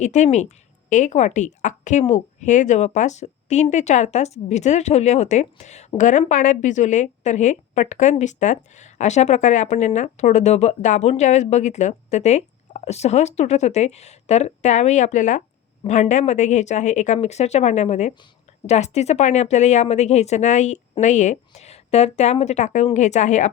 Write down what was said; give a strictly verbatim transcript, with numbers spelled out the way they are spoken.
इथे मी एक वाटी अख्खे मूग हे जवळपास तीन ते चार तास भिजत ठेवले होते. गरम पाण्यात भिजवले तर हे पटकन भिजतात. अशा प्रकारे आपण यांना थोडं दब दाबून ज्यावेळेस बघितलं तर ते सहज तुटत होते. तर त्यावेळी आपल्याला भांड्यामध्ये घ्यायचं आहे, एका मिक्सरच्या भांड्यामध्ये. जास्तीचं पाणी आपल्याला यामध्ये घ्यायचं नाही नाही आहे, तर त्यामध्ये टाकून घ्यायचं आहे.